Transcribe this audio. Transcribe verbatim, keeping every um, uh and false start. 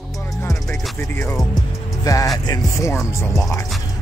I'm gonna kind of make a video that informs a lot.